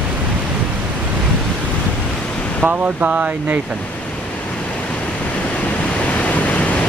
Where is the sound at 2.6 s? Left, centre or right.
Right.